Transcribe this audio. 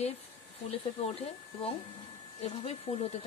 ফুলে ফেপে ওঠে এবং এভাবেই ফুল হতে থাকে।